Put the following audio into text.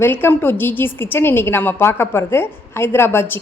Welcome to Gigi's kitchen. இன்றைக்கி நம்ம பார்க்க போகிறது ஹைதராபாத்.